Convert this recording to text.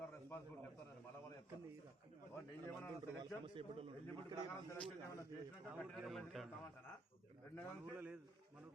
Responsible చెప్తాను నేను, మళ్ళీ మళ్ళీ చెప్తాను. నేను ఏమన్నా సెలక్షన్ ఎలిజిబిలిటీ ప్రకారం సెలక్షన్ ఏమైనా చేసినాక 2 నెలల నుంచి.